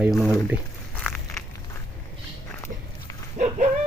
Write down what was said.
Tayo mga lodi.